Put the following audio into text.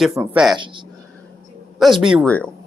different fashions. Let's be real.